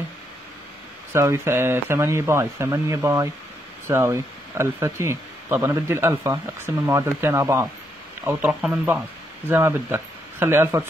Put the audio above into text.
تساوي 8 pi، 8 pi تساوي alpha T. طب أنا بدي الألفا، اقسم المعادلتين على بعض أو اطرحهم من بعض زي ما بدك. خلي ألفا.